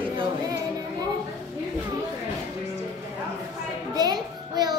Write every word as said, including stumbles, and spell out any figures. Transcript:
Then we'll.